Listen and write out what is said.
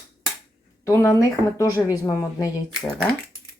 То на них ми теж візьмемо одне яйце, да?